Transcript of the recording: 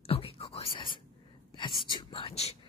Okay, Coco says that's too much.